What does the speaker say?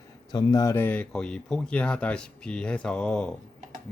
전날에 거의 포기하다시피 해서.